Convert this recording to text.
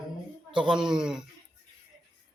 তখন।